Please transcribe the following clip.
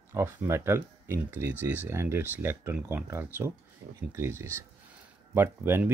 of metal increases and its electron count also increases. But when we